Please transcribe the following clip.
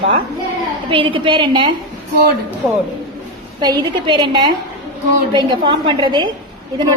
இப்போ இதுக்கு பேர் என்ன? கோடு. கோடு. இப்போ இதுக்கு பேர் என்ன? கோடு. இப்போ இங்க ஃபார்ம் பண்றது இதனோட.